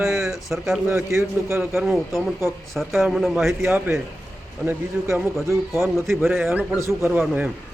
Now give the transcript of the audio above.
સરકારને કેવી રીતનું કરવું તો અમને કોઈક સરકાર અમને માહિતી આપે. અને બીજું કે અમુક હજુ ફોર્મ નથી ભરે એનું પણ શું કરવાનું એમ.